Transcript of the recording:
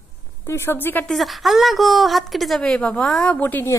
তুমি সবজি কাটতেছ, আল্লাহ গো হাত কেটে যাবে বাবা, বটি নিয়ে।